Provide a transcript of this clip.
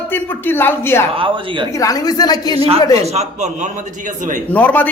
তিন পট্টি লাল গিয়া। আওয়াজই। এটা কি রানিং হইছে নাকি নিউ? 7 পর নরমাদি ঠিক আছে ভাই। নরমাদি।